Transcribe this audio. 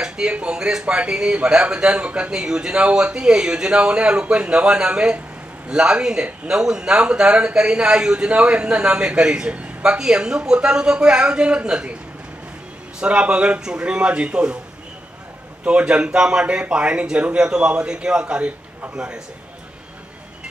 રાષ્ટ્રીય કોંગ્રેસ પાર્ટીની વડાપ્રધાન વખતની યોજનાઓ હતી, એ યોજનાઓને આ લોકોએ નવા નામે લાવીને નવું નામ ધારણ કરીને આ યોજનાઓ એમના નામે કરી છે. બાકી એમનું પોતાનું તો કોઈ આયોજન જ નથી. સર, આપ અગર ચૂંટણીમાં જીતો છો તો જનતા માટે પાયાની જરૂરિયાતો બાબતે કેવા કાર્ય આપના રહેશે?